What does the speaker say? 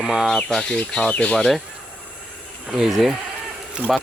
মা তাকে খাওয়াতে পারে। এই যে।